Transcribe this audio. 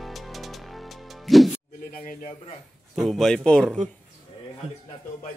Bili ng Ginebra. 2x4. Eh, halip na 2 by